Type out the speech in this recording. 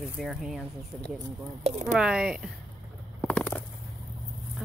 His bare hands instead of getting gloves on. Right.